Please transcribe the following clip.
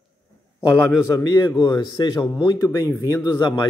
Olá, meus amigos, sejam muito bem-vindos a mais